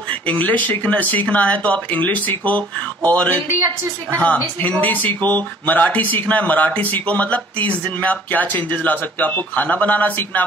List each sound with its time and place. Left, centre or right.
0.3 s speech: centre